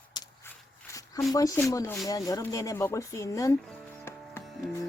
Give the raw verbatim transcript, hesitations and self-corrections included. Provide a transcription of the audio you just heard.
한번 심어 놓으면 여름 내내 먹을 수 있는 음,